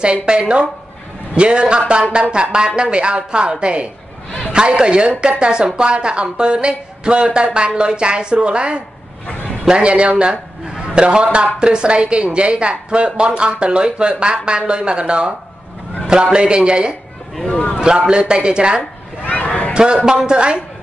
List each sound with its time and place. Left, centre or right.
0.2 s a woman's voice: right
17.5 s speech: left
17.7 s a woman's voice: right
18.8 s a sound: left
19.7 s a man's voice: right